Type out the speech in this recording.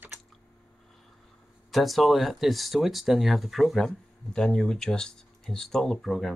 That's all it is to it. Then you have the program. Then you would just install the program.